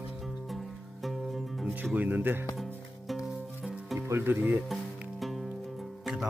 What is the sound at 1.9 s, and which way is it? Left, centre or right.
Speech, right.